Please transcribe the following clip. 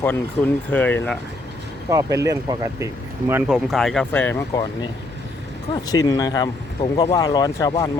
คนคุ้นเคยละ ก็เป็นเรื่องปกติ เหมือนผมขายกาแฟเมื่อก่อนนี่ ก็ชินนะครับ ผมก็ว่าร้อนชาวบ้าน